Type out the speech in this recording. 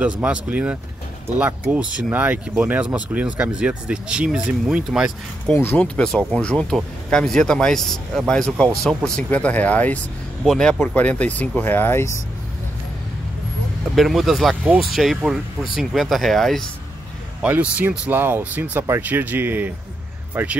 Masculina, Lacoste, Nike, bonés masculinos, camisetas de times e muito mais. Conjunto, pessoal, conjunto, camiseta mais o calção por R$ 50, boné por R$ 45, bermudas Lacoste aí por R$ 50. Olha os cintos lá, ó, os cintos a partir de